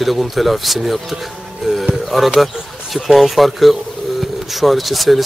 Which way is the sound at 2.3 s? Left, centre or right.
Centre.